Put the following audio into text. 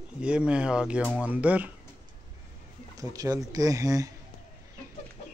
ये मैं आ गया हूँ अंदर, तो चलते हैं।